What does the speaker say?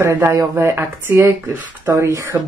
Predajové akcie, v ktorých